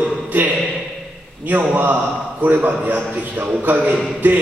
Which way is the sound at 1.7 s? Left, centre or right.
Right.